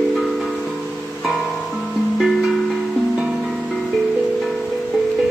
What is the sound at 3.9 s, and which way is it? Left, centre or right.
Music, centre.